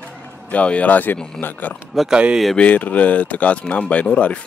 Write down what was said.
ያው የራሴን ነው የምናገረው። በቃ ይሄ የብሔር ጥቃት ምናምን ባይኖር አሪፍ።